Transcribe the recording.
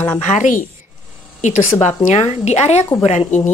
Malam hari. Itu sebabnya di area kuburan ini.